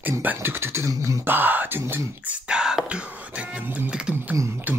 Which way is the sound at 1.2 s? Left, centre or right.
Right.